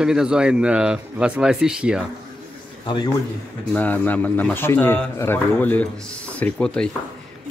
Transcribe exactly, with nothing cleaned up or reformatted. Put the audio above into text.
Wieder so ein, äh, was weiß ich hier. Ravioli. На, на, на машине равиоли с рикоттой.